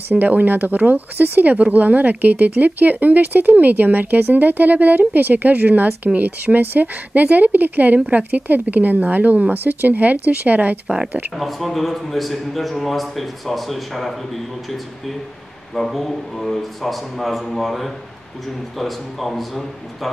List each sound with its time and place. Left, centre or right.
0.1 s speech: right
11.3 s a man's voice: centre